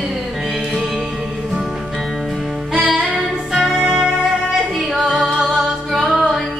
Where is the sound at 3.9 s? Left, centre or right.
Centre.